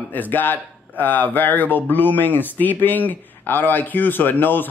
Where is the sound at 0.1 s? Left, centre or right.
Left.